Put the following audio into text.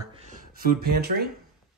Food pantry.